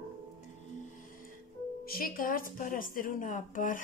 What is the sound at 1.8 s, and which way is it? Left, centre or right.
Speech, left.